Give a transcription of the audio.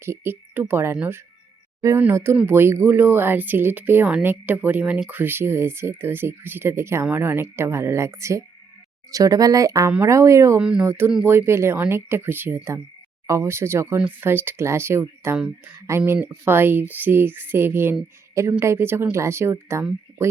একটু পড়ানোর। তবে ও নতুন বইগুলো আর সিলেট পেয়ে অনেকটা পরিমাণে খুশি হয়েছে, তো সেই খুশিটা দেখে আমারও অনেকটা ভালো লাগছে। ছোটোবেলায় আমরাও এরকম নতুন বই পেলে অনেকটা খুশি হতাম। অবশ্য যখন ফার্স্ট ক্লাসে উঠতাম, I mean 5, 6, 7 এরকম টাইপের যখন ক্লাসে উঠতাম, ওই।